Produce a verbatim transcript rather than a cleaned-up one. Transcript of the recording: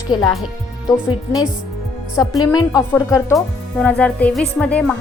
केला आहे. तो fitness supplement offer करतो. दोन हजार तेवीसमध्ये.